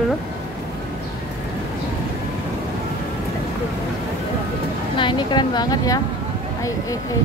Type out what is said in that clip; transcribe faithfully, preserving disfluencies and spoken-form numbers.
Dulu. Nah, ini keren banget ya, I A A.